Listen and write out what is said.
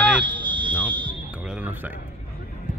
No, cobraron offside.